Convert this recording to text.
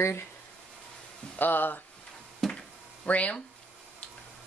RAM.